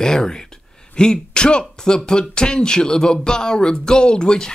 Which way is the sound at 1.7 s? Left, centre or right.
Centre.